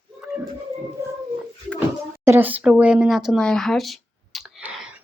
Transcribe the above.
Teraz spróbujemy na to najechać.